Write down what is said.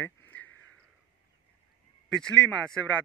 पिछली महाशिवरात्रि।